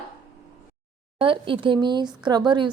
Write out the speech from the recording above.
तर इथे मी scrubber use.